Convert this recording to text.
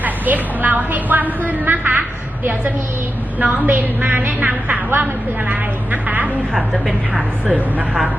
ตัดเย็บของเราให้กว้างขึ้นนะคะ เดี๋ยวจะมีน้องเบนมาแนะนำค่ะว่ามันคืออะไรนะคะ นี่ค่ะจะเป็นฐานเสริมนะคะ